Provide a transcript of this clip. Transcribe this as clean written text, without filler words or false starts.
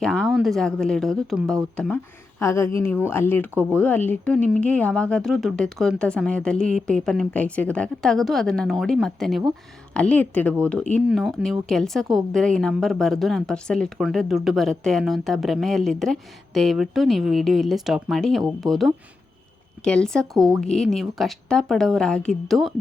ಆ ಒಂದು ಜಾಗದಲ್ಲಿ ಇಡೋದು ತುಂಬ ಉತ್ತಮ. ಹಾಗಾಗಿ ನೀವು ಅಲ್ಲಿ ಇಟ್ಕೋಬೋದು. ಅಲ್ಲಿಟ್ಟು ನಿಮಗೆ ಯಾವಾಗಾದರೂ ದುಡ್ಡು ಎತ್ಕೋಂಥ ಸಮಯದಲ್ಲಿ ಈ ಪೇಪರ್ ನಿಮ್ಮ ಕೈಗೆ ಸಿಗದಾಗ ತೆಗೆದು ಅದನ್ನು ನೋಡಿ ಮತ್ತೆ ನೀವು ಅಲ್ಲಿ ಎತ್ತಿಡ್ಬೋದು. ಇನ್ನು ನೀವು ಕೆಲಸಕ್ಕೆ ಹೋಗ್ದಿರ ಈ ನಂಬರ್ ಬರೆದು ನಾನು ಪರ್ಸಲ್ಲಿ ಇಟ್ಕೊಂಡ್ರೆ ದುಡ್ಡು ಬರುತ್ತೆ ಅನ್ನುವಂಥ ಭ್ರಮೆಯಲ್ಲಿದ್ದರೆ ದಯವಿಟ್ಟು ನೀವು ವಿಡಿಯೋ ಇಲ್ಲೇ ಸ್ಟಾಪ್ ಮಾಡಿ ಹೋಗ್ಬೋದು. ಕೆಲಸಕ್ಕೆ ಹೋಗಿ ನೀವು ಕಷ್ಟಪಡೋರಾಗಿದ್ದು.